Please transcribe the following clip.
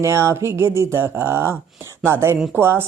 നാഭിഗതിതഃ നതൻ ക്വാ.